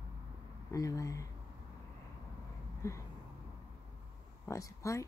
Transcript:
Anyway. What's the point?